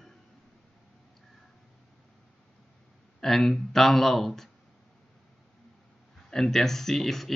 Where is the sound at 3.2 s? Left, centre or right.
Centre.